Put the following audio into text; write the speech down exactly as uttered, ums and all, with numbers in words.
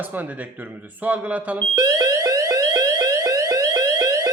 Lasman dedektörümüzü su algılatalım.